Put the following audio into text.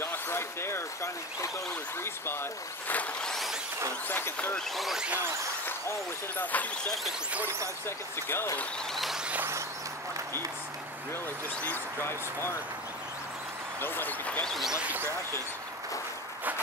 Jock right there trying to take over the 3 spot. So second, third, fourth now, all within about 2 seconds with 45 seconds to go. Dietz really just needs to drive smart. Nobody can catch him unless he crashes.